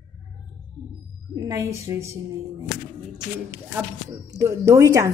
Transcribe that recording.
नहीं श्रेयसी, नहीं नहीं, अब दो ही चांस।